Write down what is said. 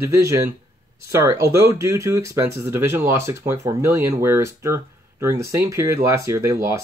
Although due to expenses, the division lost $6.4 million, whereas during the same period last year they lost